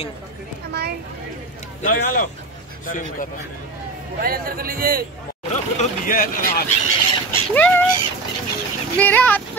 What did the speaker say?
लाओ यहाँ लाओ। स्विम कर रहा है। अंदर कर लीजिए। मेरे हाथ।